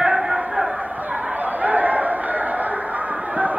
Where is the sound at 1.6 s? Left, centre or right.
Right.